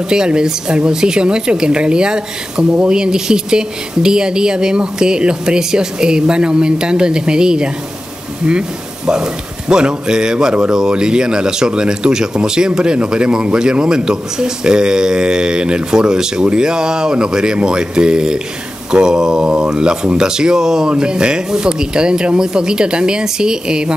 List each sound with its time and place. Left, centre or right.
0.1 s speech: centre